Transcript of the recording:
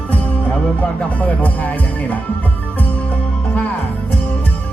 เดี๋ยวเบิ่งก่อนกับเปิดว่าทายอย่างนี้ล่ะ ถ้า